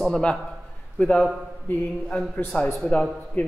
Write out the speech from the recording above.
On the map without being unprecise, without giving